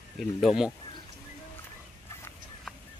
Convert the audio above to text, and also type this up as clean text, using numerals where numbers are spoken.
ઇન્ડોમો.